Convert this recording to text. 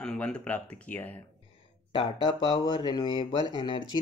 अनुबंध प्राप्त किया है? Tata power renewable energy.